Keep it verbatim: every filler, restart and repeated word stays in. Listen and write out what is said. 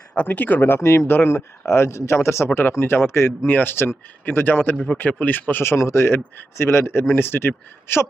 আপনি কি করবেন? আপনি ধরেন জামাতের সাপোর্টার, আপনি জামাতকে নিয়ে আসছেন, কিন্তু জামাতের বিপক্ষে পুলিশ প্রশাসন হতে সিভিল অ্যাডমিনিস্ট্রেটিভ সব।